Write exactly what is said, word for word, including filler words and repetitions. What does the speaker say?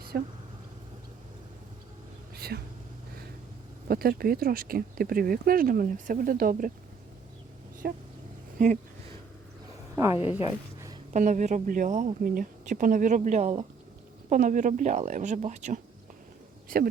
Все. Все. Потерпи трошки. Ти привикнеш до мене, все буде добре. Все. Ай-яй-яй. Понавиробляв мене. Чи понавиробляла? Понавиробляла, я вже бачу. Все буде.